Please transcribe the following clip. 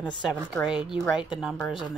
In the 7th grade, you write the numbers and